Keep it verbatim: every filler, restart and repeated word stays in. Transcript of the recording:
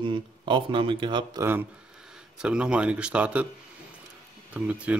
Aufnahme gehabt. Ähm, jetzt habe ich nochmal eine gestartet, damit wir